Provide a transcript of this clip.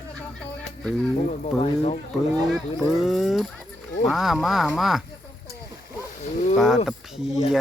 ปึ๊บปึ๊บปึ๊บปึ๊บมามามา ปลาตะเพีย